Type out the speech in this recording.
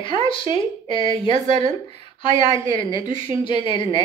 Her şey yazarın hayallerine, düşüncelerine.